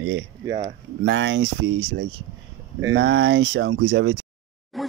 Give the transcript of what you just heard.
Yeah. Nice face, like nice shankus, everything.